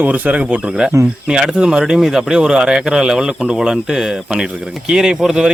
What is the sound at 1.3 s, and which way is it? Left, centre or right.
Speech, centre.